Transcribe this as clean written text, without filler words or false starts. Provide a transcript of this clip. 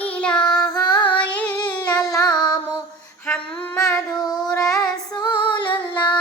ഇലാഹ ഇല്ലല്ലാഹ് മുഹമ്മദു റസൂലുള്ളാഹ്.